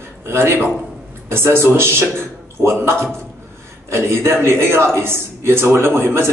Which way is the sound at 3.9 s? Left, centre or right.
Right.